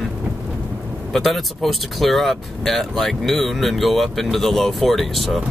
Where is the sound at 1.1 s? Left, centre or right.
Centre.